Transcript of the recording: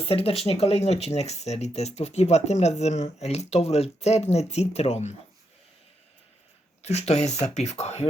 Serdecznie kolejny odcinek z serii testów piwa, tym razem Litovel Cerny Citron. Cóż to jest za piwko?